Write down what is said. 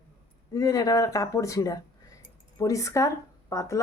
দিদিমণি, এটা আবার কাপড় ছিঁড়া, পরিষ্কার পাতলা।